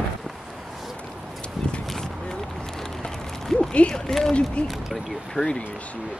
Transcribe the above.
You eat? What the hell you eat? Gonna get pretty and shit.